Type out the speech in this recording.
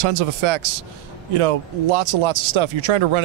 Tons of effects, you know, lots and lots of stuff. You're trying to run